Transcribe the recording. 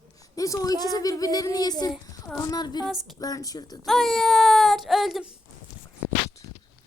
Neyse, o ikisi birbirlerini yesin. Onlar bir ben şurada Hayır, öldüm.